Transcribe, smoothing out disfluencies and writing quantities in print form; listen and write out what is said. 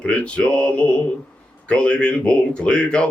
При цьому, коли він був кликав.